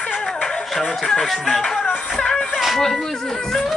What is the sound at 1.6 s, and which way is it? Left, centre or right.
Music, centre.